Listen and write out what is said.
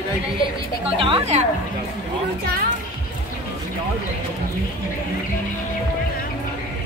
Đi con chó kìa. Đi chó.